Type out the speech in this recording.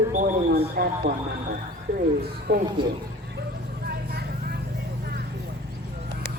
Boarding on platform number 3. Thank you.